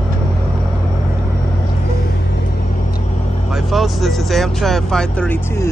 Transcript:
Hi folks, this is Amtrak 532.